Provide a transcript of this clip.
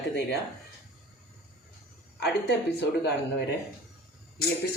തരിക. അടുത്ത എപ്പിസോഡ് കാണുന്നവരെ ഈ എപ്പിസോഡ്.